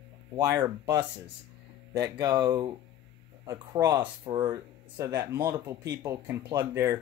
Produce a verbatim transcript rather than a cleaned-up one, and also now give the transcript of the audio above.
Wire buses that go across for so that multiple people can plug their